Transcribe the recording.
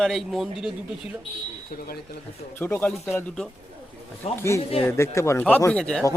আর এই মন্দিরে দুটো ছিল, ছোট কালীতলা দুটো। কি দেখতে পারেন? সব ভেঙেছে, হ্যাঁ? কখন?